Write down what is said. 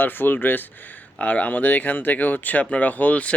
Colourful dress. আর আমাদের এখান থেকে হচ্ছে আপনারা হোলসেল।